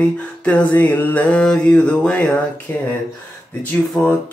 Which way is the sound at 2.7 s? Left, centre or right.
Left.